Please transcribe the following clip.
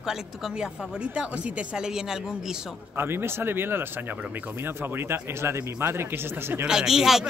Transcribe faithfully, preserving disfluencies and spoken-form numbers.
¿Cuál es tu comida favorita o si te sale bien algún guiso? A mí me sale bien la lasaña, pero mi comida favorita es la de mi madre, que es esta señora de aquí. Aquí, aquí.